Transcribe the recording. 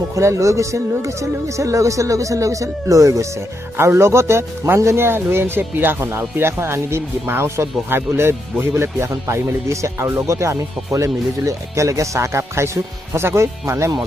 মুখলৈ লৈ গৈছে, লৈ গৈছে, লৈ গৈছে, লৈ গৈছে, লৈ গৈছে, লৈ গৈছে, লৈ গৈছে। আৰু লগতে মানুহজনীয়ে লৈ আনিছে পীৰাখন, আৰু পীৰাখন আনি দি মাৰ ওচৰত বহিবলৈ পীৰাখন পাৰি মেলি দিছে। আৰু লগতে আমি সকলোৱে মিলিজুলি একেলগে চাহকাপ খাইছোঁ। সঁচাকৈ মানে।